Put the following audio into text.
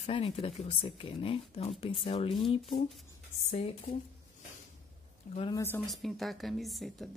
Diferente da que você quer, né? Então, pincel limpo, seco. Agora, nós vamos pintar a camiseta.